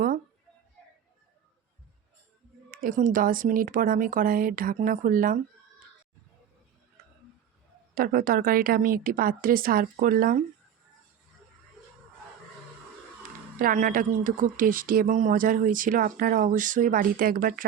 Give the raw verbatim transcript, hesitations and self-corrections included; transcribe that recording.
দেখুন, দশ মিনিট পর আমি কড়াইয়ের ঢাকনা খুললাম। তারপর তরকারিটা আমি একটি পাত্রে সার্ভ করলাম। রান্নাটা কিন্তু খুব টেস্টি এবং মজার হয়েছিল। আপনারা অবশ্যই বাড়িতে একবার ট্রাই।